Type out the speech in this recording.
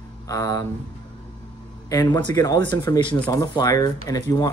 And once again, all this information is on the flyer. And if you want